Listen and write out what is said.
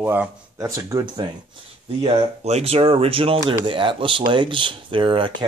That's a good thing. The legs are original. They're the Atlas legs. They're